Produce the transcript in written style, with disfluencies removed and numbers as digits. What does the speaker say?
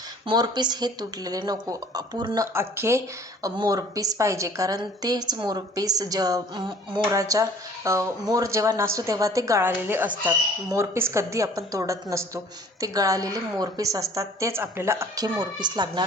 मोरपीस हे तुटलेले नको, पूर्ण अख्खे मोरपीस पाहिजे, कारण तेच मोरपीस मोर जेव्हा नाचतो तेव्हा ते गळालेले असतात. मोरपीस कधी आपण तोडत नसतो, ते गळालेले मोरपीस असतात, तेच आपल्याला अख्खे मोरपीस लागणार.